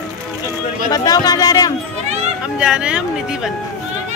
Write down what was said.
बताओ कहाँ जा रहे हैं हम? हम जा रहे हैं हम निधिवन।